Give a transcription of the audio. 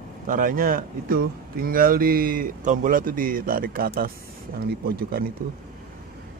Caranya itu tinggal di tombolnya tuh ditarik ke atas yang di pojokan itu.